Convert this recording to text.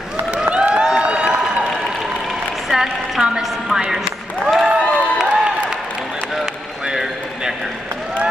Seth Thomas Myers. Melinda Claire Necker.